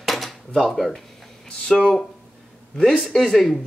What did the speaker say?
Valve guard. So this is a